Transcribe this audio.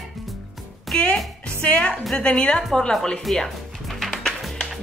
Que sea detenida por la policía.